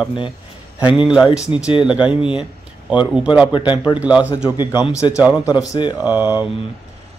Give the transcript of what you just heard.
आपने hanging lights नीचे लगाई हुई हैं और ऊपर आपका टेम्पर्ड ग्लास है जो कि गम से चारों तरफ से।